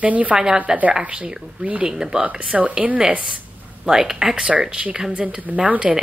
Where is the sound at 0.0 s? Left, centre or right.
Right.